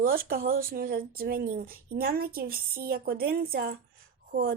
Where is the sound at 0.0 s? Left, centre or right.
Right.